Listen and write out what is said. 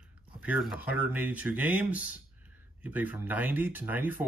Appeared in 182 games. He played from 90 to 94.